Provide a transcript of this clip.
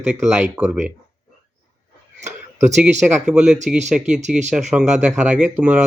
Like করবে। তো চিকিৎসা কাকে বলে, চিকিৎসা কি, চিকিৎসার সংজ্ঞা দেখার আগে তোমরা